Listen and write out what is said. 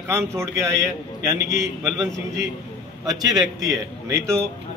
काम छोड़ के आए हैं, यानी कि बलवंत सिंह जी अच्छे व्यक्ति है, नहीं तो।